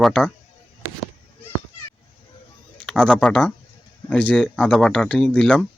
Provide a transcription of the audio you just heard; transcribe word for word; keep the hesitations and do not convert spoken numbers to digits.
বাটা, আদা বাটা, এই যে আদা বাটাটি দিলাম।